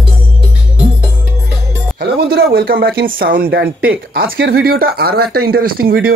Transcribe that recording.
Hello বন্ধুরা, welcome back in Sound and Tech. আজকের ভিডিওটা আরও একটা ইন্টারেস্টিং ভিডিও।